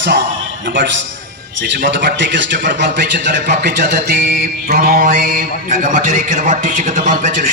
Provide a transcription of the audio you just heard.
Number 6 মধ্যমাঠ থেকে stopper বল পেয়েছেন দলের পক্ষে যথাতি প্রণয়। ঢাকা মাঠের এই খেলোয়াড়টি সেক্ষেত্রে বল পেয়েছেন।